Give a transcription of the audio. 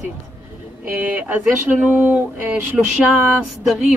אז יש לנו שלושה סדרים.